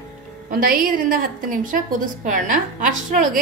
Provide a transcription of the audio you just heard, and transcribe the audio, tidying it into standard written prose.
ಒಂದು 5ರಿಂದ 10 ನಿಮಿಷ ಕುದಿಸ್ಕೊಳ್ಳೋಣ. ಅಷ್ಟರೊಳಗೆ.